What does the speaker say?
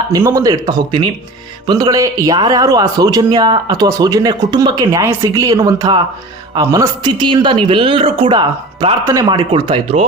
ನಿಮ್ಮ ಮುಂದೆ ಇಡ್ತಾ ಹೋಗ್ತೀನಿ. ಬಂಧುಗಳೇ, ಯಾರ್ಯಾರು ಆ ಸೌಜನ್ಯ ಅಥವಾ ಸೌಜನ್ಯ ಕುಟುಂಬಕ್ಕೆ ನ್ಯಾಯ ಸಿಗಲಿ ಎನ್ನುವಂಥ ಆ ಮನಸ್ಥಿತಿಯಿಂದ ನೀವೆಲ್ಲರೂ ಕೂಡ ಪ್ರಾರ್ಥನೆ ಮಾಡಿಕೊಳ್ತಾ ಇದ್ರು.